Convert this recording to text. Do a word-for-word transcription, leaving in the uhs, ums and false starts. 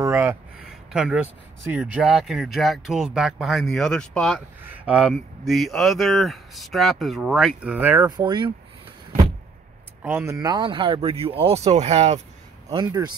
Uh, Tundras. See your jack and your jack tools back behind the other spot. Um, the other strap is right there for you. On the non-hybrid, you also have under